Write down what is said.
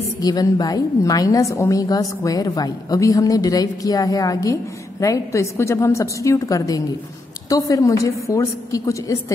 Given by minus omega square y. अभी हमने derive किया है आगे, राइट। तो इसको जब हम सब्सटीट्यूट कर देंगे तो फिर मुझे फोर्स की कुछ इस।